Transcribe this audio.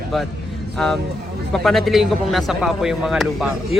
But papanatilihin ko pong nasa paa po yung mga lupa.